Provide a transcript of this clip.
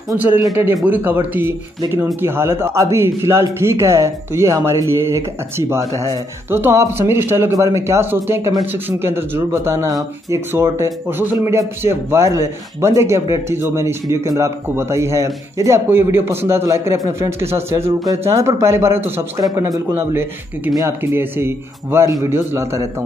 उनसे रिलेटेड ये बुरी खबर थी, लेकिन उनकी हालत अभी फिलहाल ठीक है, तो ये हमारे लिए एक अच्छी बात है। दोस्तों आप समीर स्टाइलो के बारे में क्या सोचते हैं कमेंट सेक्शन के अंदर जरूर बताना। एक शॉर्ट और सोशल मीडिया से वायरल बंदे की अपडेट थी जो मैंने इस वीडियो के अंदर आपको बताई है। यदि आपको ये वीडियो पसंद आए तो लाइक करें, अपने फ्रेंड्स के साथ शेयर जरूर करें। चैनल पर पहली बार है तो सब्सक्राइब करना बिल्कुल ना भूलें, क्योंकि मैं आपके लिए ऐसे ही वायरल वीडियोज लाता रहता हूँ।